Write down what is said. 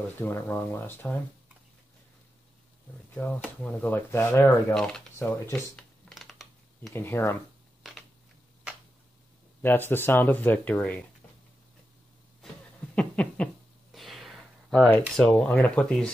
I was doing it wrong last time. There we go. So I want to go like that. There we go. So it just, you can hear them. That's the sound of victory. All right, so I'm going to put these